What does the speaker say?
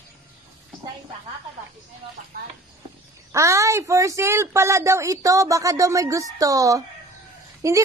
Ay, for sale pala daw ito. Baka daw may gusto. Hindi.